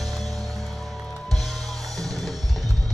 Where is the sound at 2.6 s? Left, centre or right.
Right.